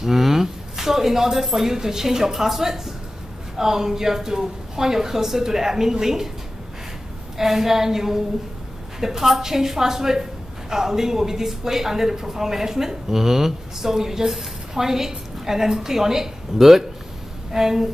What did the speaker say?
So in order for you to change your passwords, you have to point your cursor to the admin link, and then the change password link will be displayed under the profile management. So you just point it and then click on it. Good. And